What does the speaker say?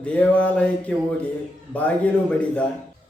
ದೇವಾಲಯಕ್ಕೆ ಹೋಗಿ ಬಾಗಿಲು ಬಡಿದ.